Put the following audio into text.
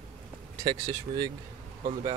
Texas rig on the back.